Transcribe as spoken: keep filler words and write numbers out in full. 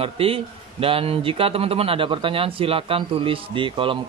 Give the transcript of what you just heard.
Mengerti. Dan jika teman-teman ada pertanyaan, silakan tulis di kolom.